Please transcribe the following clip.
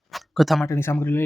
કથા માટેની સામગ્રી લઈ.